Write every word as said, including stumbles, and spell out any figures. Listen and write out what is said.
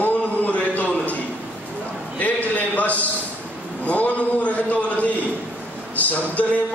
મૌન હું રહેતો નથી, એટલે બસ મૌન હું રહેતો નથી, શબ્દને.